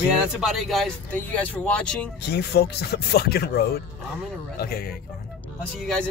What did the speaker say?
Yeah, that's about it, guys. Thank you guys for watching. Can you focus on the fucking road? I'm in a red. Okay, go on. I'll see you guys.